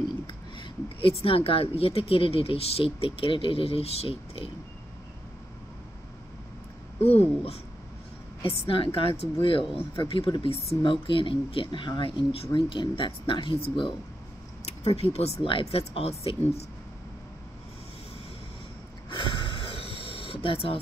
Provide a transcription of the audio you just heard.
It's not God. Ooh. It's not God's will for people to be smoking and getting high and drinking. That's not his will for people's lives. That's all Satan's. That's all.